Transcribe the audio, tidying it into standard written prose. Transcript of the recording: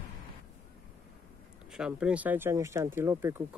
Și am prins aici niște antilope cu